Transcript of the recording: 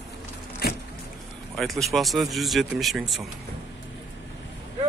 Айтылыш баасы 170 000 сом.